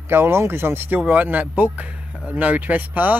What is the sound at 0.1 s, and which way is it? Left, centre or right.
Speech, right.